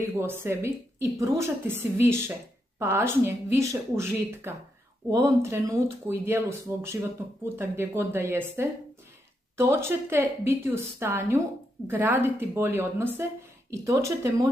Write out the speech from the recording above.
Brigu o sebi i pružati si više pažnje, više užitka u ovom trenutku i dijelu svog životnog puta gdje god da jeste, to ćete biti u stanju graditi bolje odnose i to ćete moći.